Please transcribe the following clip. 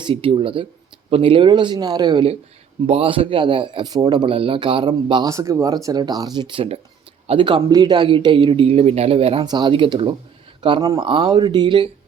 City ഉള്ളത്. അപ്പോൾ നിലവിലുള്ള സിനാറിയോയിൽ ബാഴ്സക്ക് അത് അഫോർഡബിൾ അല്ല. കാരണം ബാഴ്സക്ക് വേറെ ചില ടാർഗറ്റ്സ് ഉണ്ട്, അത് കംപ്ലീറ്റ് ആക്കിയിട്ടേ ഈ ഒരു ഡീലിന് പിന്നാലെ വരാൻ സാധിക്കത്തുള്ളൂ. കാരണം ആ ഒരു ഡീല്.